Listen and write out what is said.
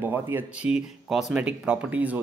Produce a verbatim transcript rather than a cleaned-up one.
बहुत ही अच्छी cosmetic properties.